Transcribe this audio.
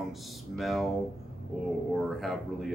smell or have really